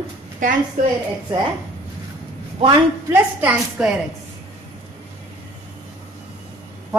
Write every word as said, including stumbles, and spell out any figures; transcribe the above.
Tan square எக்ஸை one plus tan square x.